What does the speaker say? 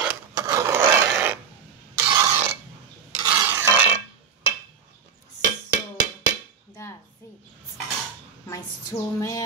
So that's it. My stew.